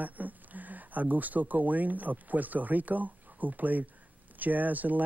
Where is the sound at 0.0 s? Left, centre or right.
Right.